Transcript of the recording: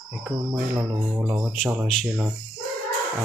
Es kuj muaj ib lo lus los ua tsaug lossis los.